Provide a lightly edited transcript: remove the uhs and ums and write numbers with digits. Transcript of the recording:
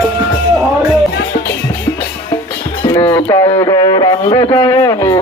Nitai Gauranga Joy.